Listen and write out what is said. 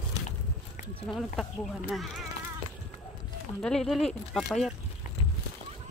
Sila nagtakbuhan na. Dali, dali. Papayat.